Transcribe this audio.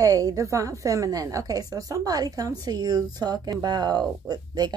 Hey, Divine Feminine. Okay, so somebody comes to you talking about what they